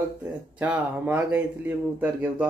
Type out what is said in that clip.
अच्छा हम आ गए इसलिए वो उतर गए। तो।